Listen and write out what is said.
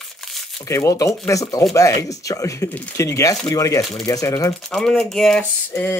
Okay, well, don't mess up the whole bag. Just try. Can you guess? What do you want to guess? You want to guess ahead of time? I'm going to guess.